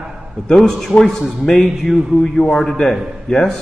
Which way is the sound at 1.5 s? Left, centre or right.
Centre.